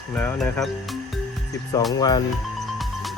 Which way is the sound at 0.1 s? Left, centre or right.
Centre.